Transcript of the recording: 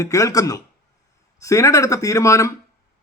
കേൾക്കുന്നു. സിനഡ് എടുത്ത തീരുമാനം.